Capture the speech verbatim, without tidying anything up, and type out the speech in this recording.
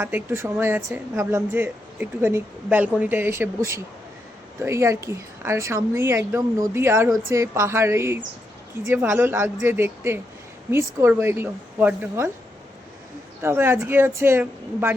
হাতে একটু সময় আছে, ভাবলাম যে একটুখানি ব্যালকনিটায় এসে বসি, তো এই আর কি। আর সামনেই একদম নদী আর হচ্ছে পাহাড়, এই কী যে ভালো লাগছে দেখতে, মিস করবো এগুলো বড্ড বল। তবে আজকে হচ্ছে বাড়ি।